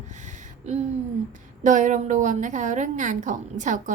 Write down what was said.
โดยรวมๆนะคะ เรื่องงานของชาวก